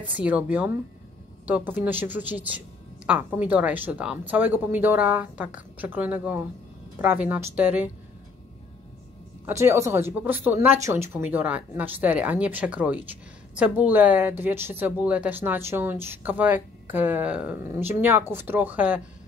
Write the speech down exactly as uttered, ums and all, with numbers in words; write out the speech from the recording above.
Robią, to powinno się wrzucić. A, pomidora jeszcze dałam. Całego pomidora, tak przekrojonego prawie na cztery. Znaczy, o co chodzi? Po prostu naciąć pomidora na cztery, a nie przekroić. Cebulę, dwie, trzy cebule też naciąć, kawałek e, ziemniaków trochę.